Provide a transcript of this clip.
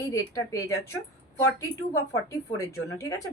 এই রেটটা পেয়ে যাচ্ছ 42 বা 44-এর জন্য, ঠিক আছে?